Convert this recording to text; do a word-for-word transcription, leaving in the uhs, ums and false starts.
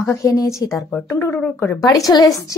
মাখা খেয়ে নিয়েছি, তারপর টুক টুক টুক করে বাড়ি চলে এসেছি।